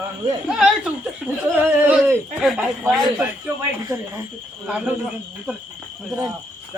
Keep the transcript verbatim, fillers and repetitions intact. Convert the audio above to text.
એ, એ, તું ઉતર. એ, એ, એ, બાઈક વાળો. ઉતર, ઉતર, ઉતર.